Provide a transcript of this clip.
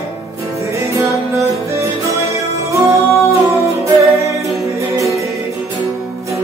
They got nothing on you, baby.